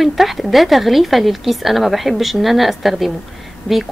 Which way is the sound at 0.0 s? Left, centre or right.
Centre.